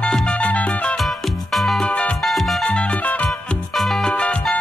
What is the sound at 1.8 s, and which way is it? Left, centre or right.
Music, centre.